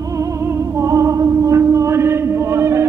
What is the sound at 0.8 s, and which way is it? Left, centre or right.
Music, right.